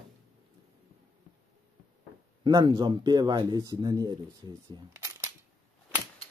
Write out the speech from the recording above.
Nan jom peh vai le hiche naneh diu chu hiche.